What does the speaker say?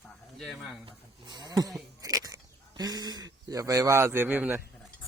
แย่มากนะ อย่าไปว่าเสียมิมนะ